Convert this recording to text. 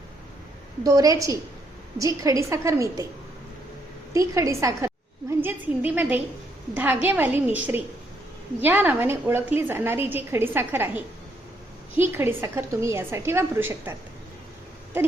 दोऱ्याची जी खडीसाखर मिळते ती खडीसाखर म्हणजेच हिंदीमध्ये धागेवाली मिश्री या नावाने ओळखली जाणारी जी खडीसाखर आहे, ही खडीसाखर तुम्ही यासाठी वापरू शकतात. तर